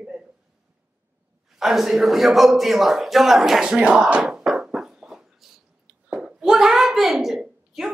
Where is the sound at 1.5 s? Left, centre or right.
Centre.